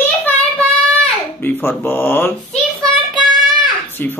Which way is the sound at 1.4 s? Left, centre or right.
Left.